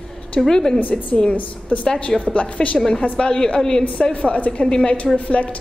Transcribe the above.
To Rubens, it seems, the statue of the Black Fisherman has value only insofar as it can be made to reflect